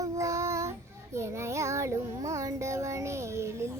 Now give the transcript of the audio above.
எனையாளும் ஆண்டவனே எழில்.